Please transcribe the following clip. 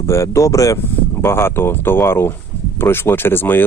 Добре, багато товару пройшло через мої.